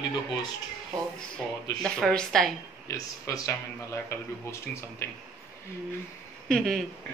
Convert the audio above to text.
Be the host for the show. The first time. Yes, first time in my life I'll be hosting something.